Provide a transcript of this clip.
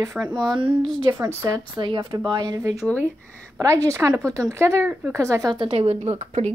Different ones, different sets that you have to buy individually. But I just kind of put them together because I thought that they would look pretty